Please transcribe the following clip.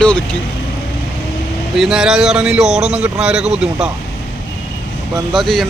ഒതുക്കി. അപ്പോൾ ഈ നേരം അത് കാരണം ഈ ലോഡൊന്നും കിട്ടണവരൊക്കെ ബുദ്ധിമുട്ടാണ്. അപ്പോൾ എന്താ ചെയ്യേണ്ടത്?